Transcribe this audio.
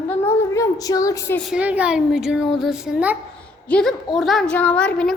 Ne oldu biliyor musun? Çığlık sesleri geldi müdürün odasından. Gidip oradan canavar beni.